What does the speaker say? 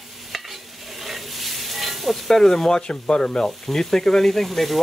What's better than watching butter melt? Can you think of anything? Maybe